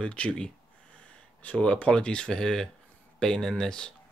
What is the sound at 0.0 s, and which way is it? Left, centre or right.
Speech, centre.